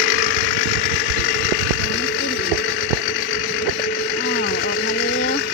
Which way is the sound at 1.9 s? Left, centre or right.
Left.